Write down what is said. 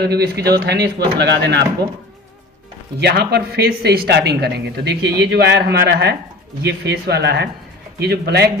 क्योंकि इसकी जरूरत है नहीं, इसको बस लगा देना आपको। यहाँ पर फेस से स्टार्टिंग करेंगे तो देखिए ये जो वायर हमारा है ये फेस वाला है, ये जो ब्लैक।